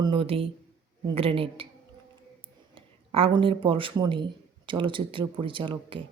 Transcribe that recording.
নদী, গ্রেনেড। আগুনের পরশমণি চলচ্চিত্র পরিচালক কে?